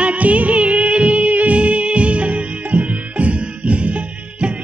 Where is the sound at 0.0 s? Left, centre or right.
Right.